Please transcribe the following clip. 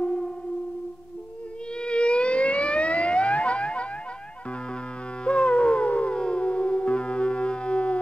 (no speech)